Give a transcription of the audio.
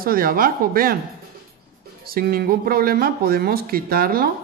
De abajo, vean, sin ningún problema podemos quitarlo.